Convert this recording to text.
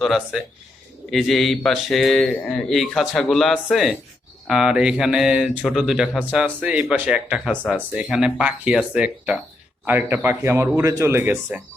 আছে। এই যে এই পাশে এই খাঁচাগুলো আছে, আর এখানে ছোট দুইটা খাঁচা আছে, এই পাশে একটা খাঁচা আছে। এখানে পাখি আছে একটা, আর একটা পাখি আমার উড়ে চলে গেছে।